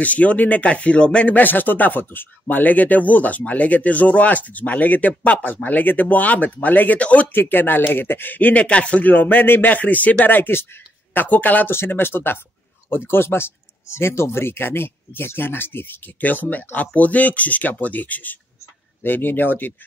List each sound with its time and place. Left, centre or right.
0.0 s speech: left
11.2 s speech: left
11.7 s speech: left